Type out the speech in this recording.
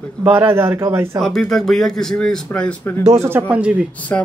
12,000 का भाई साहब। अभी तक भैया किसी ने इस प्राइस पे नहीं। 256 GB।